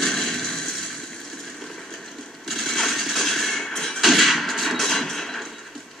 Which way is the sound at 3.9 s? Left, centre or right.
Centre.